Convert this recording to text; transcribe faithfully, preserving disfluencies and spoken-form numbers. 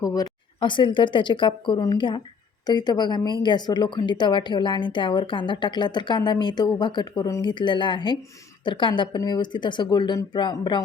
खोबरं असेल तर त्याचे काप करून घ्या. तर इथं बघा, मी गॅसवर लोखंडी तवा ठेवला आणि त्यावर कांदा टाकला. तर कांदा मी इथं उभा कट करून घेतलेला आहे. तर कांदा पण व्यवस्थित असं गोल्डन ब्राऊन.